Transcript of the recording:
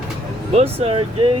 Boss RJ.